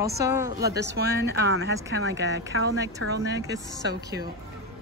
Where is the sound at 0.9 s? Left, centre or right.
Right.